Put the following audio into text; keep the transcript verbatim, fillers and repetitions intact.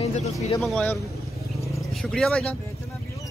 इनसे तस्वीरें मंगवाएं। और शुक्रिया भाईजान।